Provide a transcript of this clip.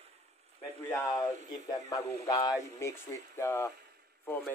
But we are give them marunggay mixed with fermented.